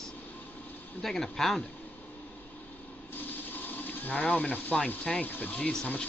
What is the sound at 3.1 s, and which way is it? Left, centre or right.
Speech, left.